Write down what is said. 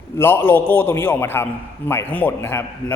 เลาะโลโก้ตรงนี้ออกมาทำใหม่ทั้งหมดนะครับแล้ว